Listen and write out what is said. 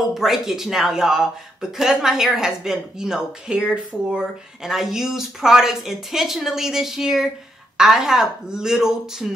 Breakage now, y'all, because my hair has been, you know, cared for and I use products intentionally this year. I have little to